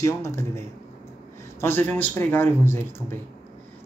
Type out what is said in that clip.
Na Galileia. Nós devemos pregar o Evangelho também.